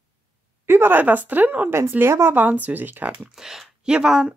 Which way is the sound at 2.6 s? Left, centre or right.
Right.